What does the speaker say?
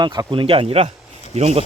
가꾸는 게 아니라 이런 것.